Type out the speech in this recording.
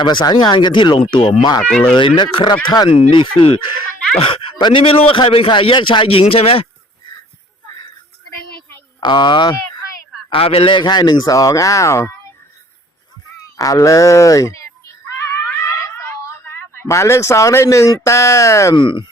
ประสานงานกันที่ลงตัวมากเลยนะครับท่านนี่คือ ตอนนี้ไม่รู้ว่าใครเป็นใครแยกชายหญิงใช่ไหม อ๋อ เอาเป็นเลขให้12อ้าว เอาเลย หมายเลข2ได้1แต้ม